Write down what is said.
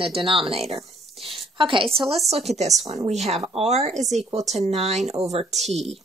The denominator. Okay, so let's look at this one. We have r is equal to 9 over t.